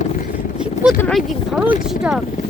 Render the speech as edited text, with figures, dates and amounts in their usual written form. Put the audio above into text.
킥보드 라이딩 바로 시작.